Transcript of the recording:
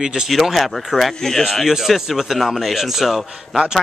You don't have her, correct? You assisted with the nomination, so not trying.